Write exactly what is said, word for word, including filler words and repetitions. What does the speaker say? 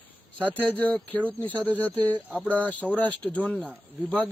સાથે જ ખેડૂતની સાથે સાથે આપણા સૌરાષ્ટ્ર ઝોનના વિભાગ.